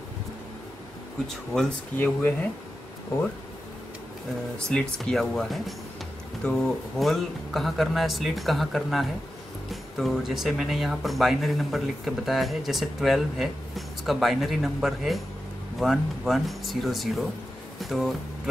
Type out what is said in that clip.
कुछ होल्स किए हुए हैं और स्लिट्स किया हुआ है। तो होल कहाँ करना है, स्लिट कहाँ करना है, तो जैसे मैंने यहाँ पर बाइनरी नंबर लिख के बताया है, जैसे 12 है उसका बाइनरी नंबर है 1100, तो।